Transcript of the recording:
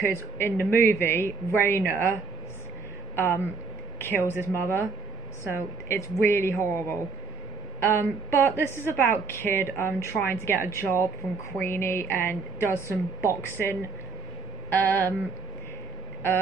Because in the movie, Rayner kills his mother, so it's really horrible. But this is about kid trying to get a job from Queenie and does some boxing.